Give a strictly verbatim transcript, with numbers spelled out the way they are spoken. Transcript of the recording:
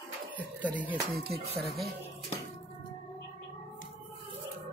इस तरीके से एक एक करके।